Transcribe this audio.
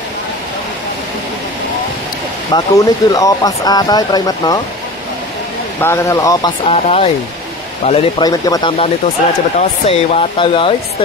បាទគូនេះគឺល្អប៉ះស្អាតហើយប្រិមិត្តណោះបាទគេថាល្អប៉ះស្អាតហើយបាទឥឡូវនេះប្រិមិត្តយកមកតាមដាននេះទស្សនាជាបន្តសេវាទៅហើយ។